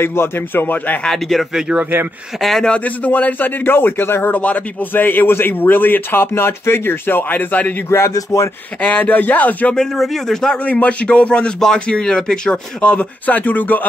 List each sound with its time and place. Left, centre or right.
0.0 s a man's voice: left
1.0 s a man's voice: centre
1.8 s speech: right
2.6 s a man's voice: left
7.9 s speech: left
8.8 s speech: left
9.8 s a man's voice: centre
10.6 s speech: left
12.8 s speech: left